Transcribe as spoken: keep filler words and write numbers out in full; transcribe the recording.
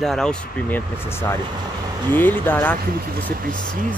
Dará o suprimento necessário. E Ele dará aquilo que você precisa.